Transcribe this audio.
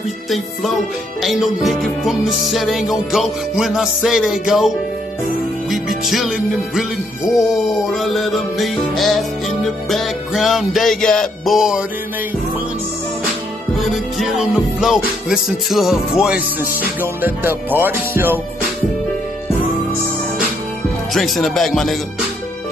Everything flow. Ain't no nigga from the set ain't gon' go when I say they go. We be chillin' and really hard. I let them eat ass in the background. They got bored. It ain't funny. When I get on the floor, listen to her voice and she gon' let the party show. Drinks in the back, my nigga.